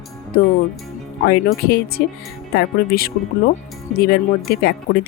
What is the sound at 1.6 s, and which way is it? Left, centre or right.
Speech, left.